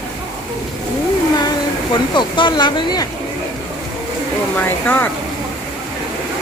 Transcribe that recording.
อุ้ยมาฝนตกต้อนรับแล้วเนี่ย โอ้ my god.